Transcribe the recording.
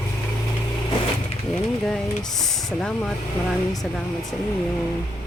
Ayan guys, salamat. Maraming salamat sa inyo.